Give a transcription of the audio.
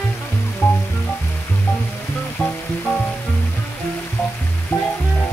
(no speech)